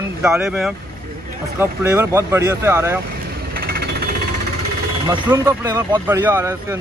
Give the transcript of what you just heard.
डाले हुए हैं, उसका फ्लेवर बहुत बढ़िया से आ रहा है। मशरूम का फ्लेवर बहुत बढ़िया आ रहा है इसके।